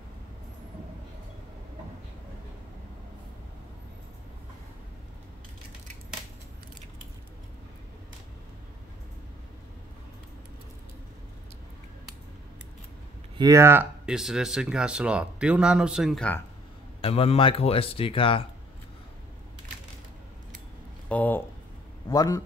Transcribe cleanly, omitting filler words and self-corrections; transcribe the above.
Here is the SIM card slot, dual nano SIM card, and one micro SD card, or one.